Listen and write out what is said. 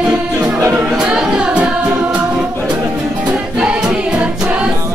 Baby, I just.